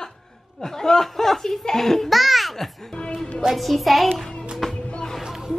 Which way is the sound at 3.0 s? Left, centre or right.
Centre.